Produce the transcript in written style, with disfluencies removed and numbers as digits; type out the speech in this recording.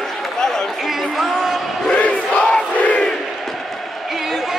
Ivan!